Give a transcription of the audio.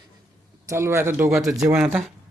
चालू आहे आता दोघांचं जेवण आता.